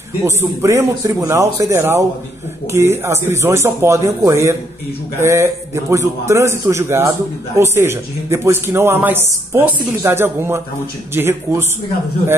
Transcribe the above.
O Supremo Tribunal Federal que as prisões só podem ocorrer depois do trânsito julgado, ou seja, depois que não há mais possibilidade alguma de recurso.